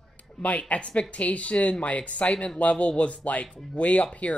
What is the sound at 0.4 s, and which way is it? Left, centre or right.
A woman's voice, left.